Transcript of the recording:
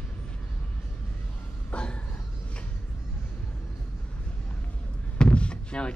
Now I